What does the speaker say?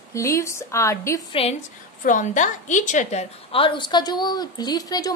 Leaves are different from the each other. और उसका जो लीव्स में जो